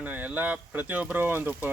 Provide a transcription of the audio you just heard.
ಎಲ್ಲ ಪ್ರತಿಯೊಬ್ಬರು ಒಂದು.